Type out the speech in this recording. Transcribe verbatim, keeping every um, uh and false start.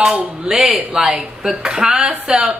So lit. Like, the concept.